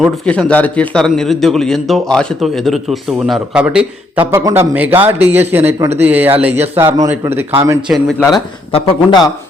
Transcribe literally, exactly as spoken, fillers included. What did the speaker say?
Notification జారీ చేస్తారని నిరుద్యోగులు ఎంతో ఆశతో ఎదురు చూస్తూ ఉన్నారు. కాబట్టి తప్పకుండా మెగా డిఎస్సి అనేటువంటిది వేయాలి. Yes are no అనేటువంటిది కామెంట్ చేయండి మిత్రులారా. తప్పకుండా.